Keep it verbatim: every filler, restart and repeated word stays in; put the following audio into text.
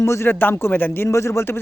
মজুরের দাম কমে দেন। দিন মজুর বলতে।